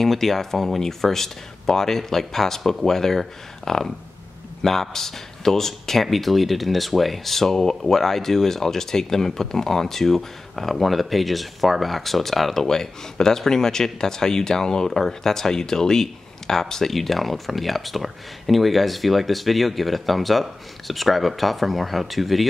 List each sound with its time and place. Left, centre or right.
0.0 s speech: centre
12.6 s speech: centre
16.9 s speech: centre